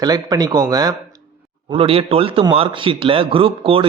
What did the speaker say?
Select பண்ணிக்கோங்க. உங்களுடைய 12th mark ஷீட்டில் குரூப் கோடு.